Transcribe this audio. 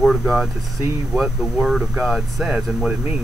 Word of God to see what the Word of God says and what it means.